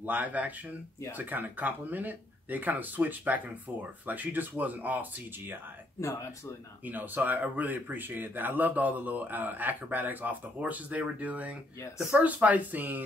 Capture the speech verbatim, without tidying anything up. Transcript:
Live action Yeah. to kind of complement it. They kind of switched back and forth. Like, she just wasn't all C G I. No, absolutely not. You know, so I, I really appreciated that. I loved all the little uh, acrobatics off the horses they were doing. Yes. The first fight scene.